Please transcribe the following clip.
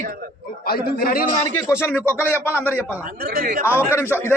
మీరు అడిగిన దానికి క్వశ్చన్ మీకు ఒక్కలే చెప్పాలి, అందరు చెప్పాలి? ఆ ఒక్క నిమిషం. ఇదే.